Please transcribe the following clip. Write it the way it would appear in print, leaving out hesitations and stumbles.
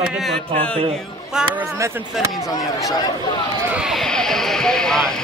There was methamphetamines on the other side.